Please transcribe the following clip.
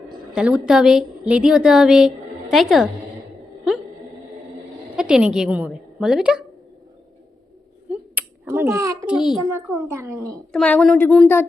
তাহলে উঠতে হবে, রেডি হতে হবে, তাই তো? হুম, টেনে গিয়ে ঘুমোবে বলো বেটা। আমার মিষ্টি, তোমার এখন অব্দি ঘুমটা।